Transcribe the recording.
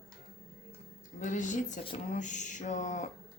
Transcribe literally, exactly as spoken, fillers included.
Бережіться, тому що.